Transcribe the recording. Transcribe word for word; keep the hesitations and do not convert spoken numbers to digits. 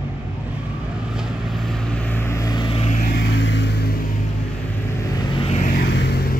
(no speech)